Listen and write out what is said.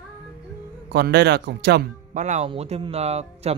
Còn đây là cổng trầm, bác nào muốn thêm trầm.